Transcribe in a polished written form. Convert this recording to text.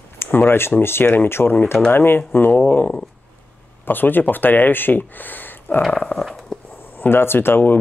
Мрачными серыми, черными тонами, но, по сути, повторяющий, да, цветовую.